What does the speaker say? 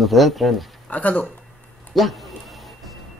No, träna. Akando. Ja.